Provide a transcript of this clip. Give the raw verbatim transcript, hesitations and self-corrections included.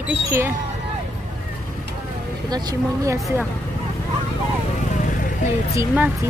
Cái chuyện chúng ta chỉ muốn nhiều xưa này chỉ mà chỉ.